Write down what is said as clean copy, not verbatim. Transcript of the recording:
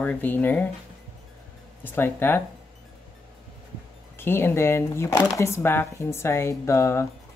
Veiner, just like that. Okay, and then you put this back inside the